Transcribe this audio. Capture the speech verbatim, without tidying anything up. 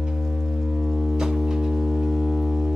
(no speech)